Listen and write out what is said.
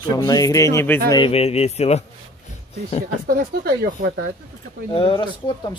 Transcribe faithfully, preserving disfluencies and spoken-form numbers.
Вам на игре не без неї ве- весело. Тише. А ск- насколько ее хватает? Это такой небольшой. Э, Расход там.